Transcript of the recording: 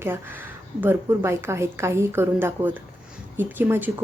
भरपूर बायका आहेत, काहीही करून दाखवत. इतकी माझी.